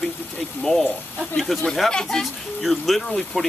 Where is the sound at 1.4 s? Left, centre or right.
Centre.